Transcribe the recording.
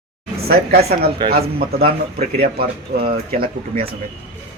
साहेब, काय सांगाल, आज मतदान प्रक्रिया पार केला कुटुंबियासमेत?